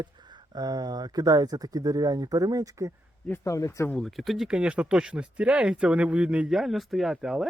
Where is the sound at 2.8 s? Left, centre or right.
Right.